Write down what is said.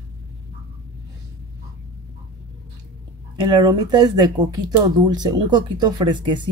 El aromita es de coquito dulce, un coquito fresquecito.